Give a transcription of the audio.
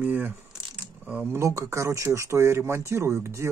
Много, короче, что я ремонтирую, где